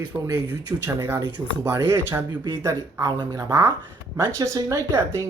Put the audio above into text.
Facebook နဲ့ YouTube Channel ကနေကြိုဆိုပါရစေ။ Champion ပရိသတ်တွေအားလုံးမင်္ဂလာပါ။ Manchester United အသင်း